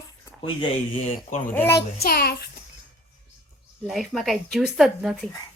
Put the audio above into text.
કોઈ જાય છે, કોણ વધારે હોય? લાઈફમાં કાંઈ જ્યુસ જ નથી.